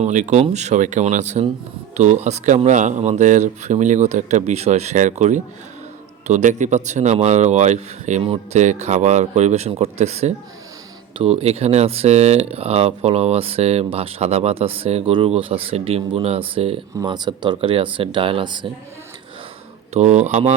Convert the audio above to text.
আলাইকুম, সবাই কেমন আছেন? তো আজকে আমরা আমাদের ফ্যামিলিগত একটা বিষয় শেয়ার করি। তো দেখতে পাচ্ছেন আমার ওয়াইফ এই মুহূর্তে খাবার পরিবেশন করতেছে। তো এখানে আছে পোলাও আছে, বা সাদা ভাত আছে, গরুর গোশ আছে, ডিম ভুনা আছে, মাছের তরকারি আছে, ডাল আছে। তো আমার।